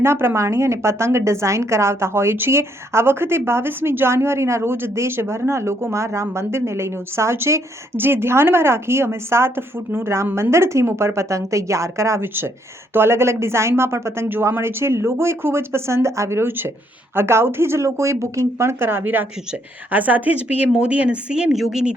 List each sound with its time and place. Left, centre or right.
0.0 s a woman's voice: right
12.2 s a woman's voice: right; by 21.5 s centre
21.5 s speech: centre